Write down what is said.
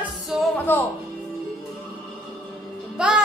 Madonna.